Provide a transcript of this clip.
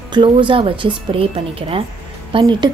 க்ளோஸாக வச்சு ஸ்ப்ரே பண்ணிக்கிறேன். பண்ணிவிட்டு